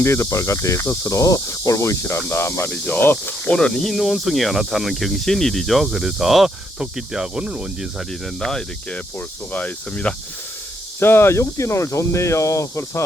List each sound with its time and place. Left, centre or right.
0.0 s speech: left
0.8 s speech: left
2.6 s speech: centre
3.0 s speech: left
3.5 s speech: centre
7.4 s speech: right
8.4 s speech: centre
9.5 s speech: left
11.0 s speech: left